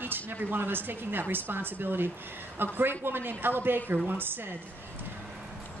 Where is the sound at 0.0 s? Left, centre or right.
Right.